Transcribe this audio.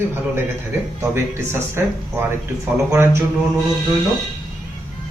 ভালো লেগে থাকে তবে একটি সাবস্ক্রাইব ও আর একটি ফলো করার জন্য অনুরোধ রইল।